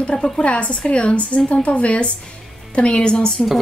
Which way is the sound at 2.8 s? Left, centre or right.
Left.